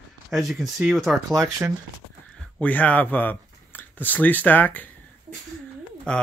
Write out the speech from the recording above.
As you can see with our collection, we have the Sleestak.